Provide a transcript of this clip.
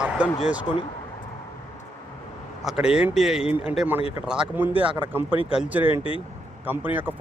అర్థం చేసుకొని అక్కడ ఏంటి అంటే మనకి ఇక్కడ రాకముందే అక్కడ కంపెనీ కల్చర్ ఏంటి, కంపెనీ యొక్క.